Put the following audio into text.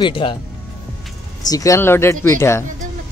Pitha, chicken loaded pitha.